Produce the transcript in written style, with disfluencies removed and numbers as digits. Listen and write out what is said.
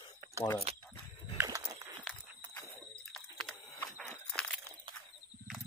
Pom lawm.